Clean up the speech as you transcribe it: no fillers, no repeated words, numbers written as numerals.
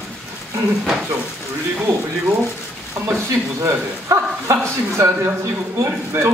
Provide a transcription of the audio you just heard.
좀 올리고 한번 씩 웃어야 돼요. 씩 웃어야 돼요? 씩 웃고 네. 좀.